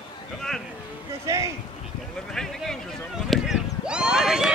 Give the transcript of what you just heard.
Come on. Don't let it happen again, because I'm gonna hit.